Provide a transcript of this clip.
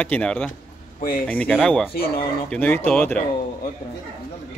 Máquina, ¿verdad? Pues en Nicaragua. Sí, no. Yo no he visto otra.